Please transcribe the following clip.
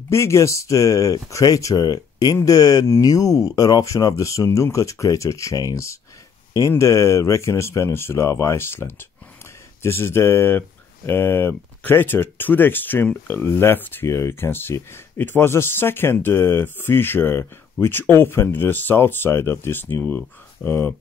Biggest crater in the new eruption of the Sundhnúka crater chains in the Reykjanes Peninsula of Iceland. This is the crater to the extreme left here, you can see. It was a second fissure which opened the south side of this new